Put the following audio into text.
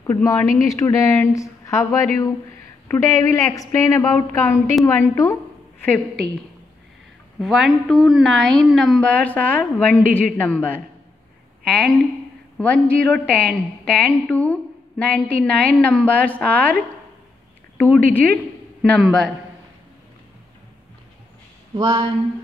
Good morning students, how are you? Today I will explain about counting 1 to 50. 1 to 9 numbers are one digit number and 1 0 10, 10 to 99 numbers are two digit number. 1.